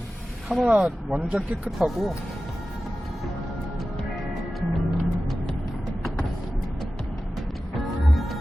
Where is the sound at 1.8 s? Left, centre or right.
Centre.